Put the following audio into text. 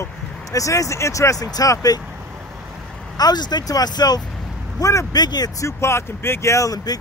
And today's an interesting topic. I was just thinking to myself, what are Biggie and Tupac and Big L and Big